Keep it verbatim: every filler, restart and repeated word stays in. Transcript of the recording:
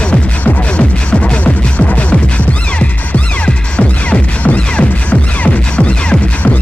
(no speech)